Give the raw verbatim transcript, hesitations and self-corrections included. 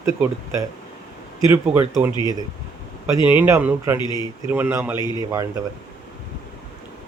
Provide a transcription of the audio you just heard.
கொடுத்த திருப்புகழ் தோன்றியது. பதினைந்தாம் நூற்றாண்டிலே திருவண்ணாமலையிலே வாழ்ந்தவர்.